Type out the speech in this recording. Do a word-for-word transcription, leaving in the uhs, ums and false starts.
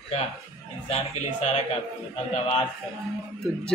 का इंसान के लिए इशारा काफी है, हम तो आवाज कर। तो।